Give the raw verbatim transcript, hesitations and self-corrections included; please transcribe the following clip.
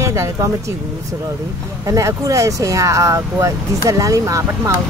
ရိုက်တာလည်းသွားမကြည့်ဘူးဆိုတော့လေ။ဒါပေမဲ့အခုတဲ့အချိန်ကအာကိုကဒီဇာတ်လမ်းလေးမှာပထမ